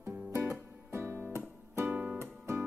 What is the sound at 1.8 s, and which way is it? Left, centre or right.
Music, right.